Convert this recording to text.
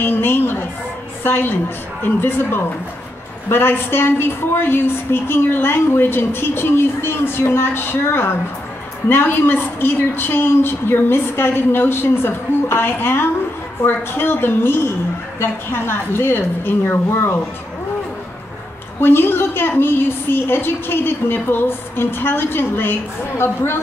Nameless, silent, invisible. But I stand before you speaking your language and teaching you things you're not sure of. Now you must either change your misguided notions of who I am or kill the me that cannot live in your world. When you look at me, you see educated nipples, intelligent legs, a brilliant